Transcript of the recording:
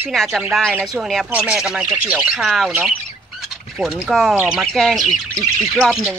พี่นาจำได้นะช่วงนี้พ่อแม่กำลังจะเกี่ยวข้าวเนาะ ฝนก็มาแกล้งอีกรอบหนึ่ง